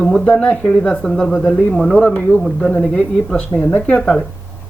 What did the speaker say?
ಮುದ್ದಣ್ಣ ಹೇಳಿದ ಸಂದರ್ಭದಲ್ಲಿ ಮನೋರಮೆಯು ಮುದ್ದಣ್ಣನಿಗೆ ಈ ಪ್ರಶ್ನೆಯನ್ನು ಕೇಳ್ತಾಳೆ.